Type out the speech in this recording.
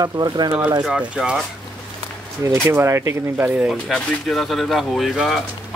साथ वर्क रहने वाला है इस पे। चार्ट। ये देखिए वैरायटी कितनी प्यारी रहेगी। फैब्रिक जरा सर ਇਹਦਾ ਹੋਏਗਾ।